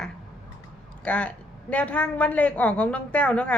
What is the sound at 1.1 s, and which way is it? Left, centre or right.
Speech, centre.